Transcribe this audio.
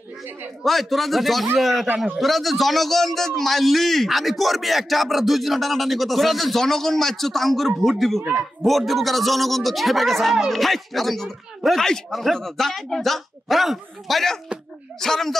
ওই তোরা যে জনগণ যে মারলি, আমি কর্মী একটা, আপনারা দুইজন টানাটানি করতেছেন। তোরা যে জনগণ মারছো তো আম করে ভোট দিব কেন? ভোট দিব কেন? জনগণ তো খেপে গেছে আমাদের। যা যা বাইরে সারাম।